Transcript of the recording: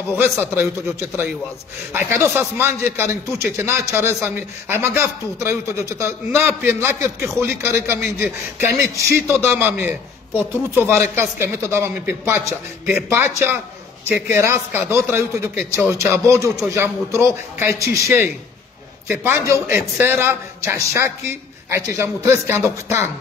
Čhavoresa, trajuto Del, te trajuvas. Aj kado sas manđe karing tuće, te na ačhares ame, aj mangav tu, trajuto Del, te na phen, na ker tuke holi karing amenđe, ke ame či todam ame po truco varekaske, ame todam ame pe pača. Pe pača te keras kado, trajuto Del, ke čo čhavo, čo žamutro, kaj či šej. Te pandžol e cera ča šaki, aj če žamutreske ando than.